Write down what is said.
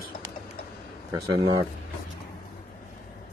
Press unlock.